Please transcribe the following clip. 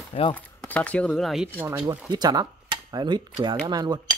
Thấy không? Sắt chiếc thứ là hít ngon lành luôn, hít chặt lắm. Đấy, nó hít khỏe dã man luôn.